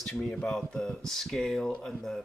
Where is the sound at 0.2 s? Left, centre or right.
Centre.